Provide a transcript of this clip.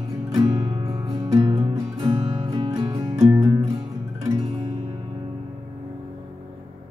(no speech)